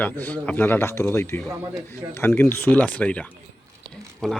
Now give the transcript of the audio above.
আপনারা ডাক্তারও যাইতে হইবা। তান কিন্তু চুল আশ্রাইরা। মানে।